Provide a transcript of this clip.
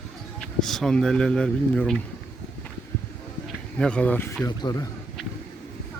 Sandalyeler bilmiyorum ne kadar fiyatları.